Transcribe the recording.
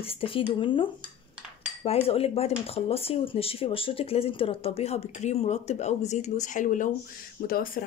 وتستفيدوا منه. وعايزه اقولك بعد ما تخلصي وتنشفي بشرتك لازم ترطبيها بكريم مرطب أو بزيت لوز حلو لو متوفر.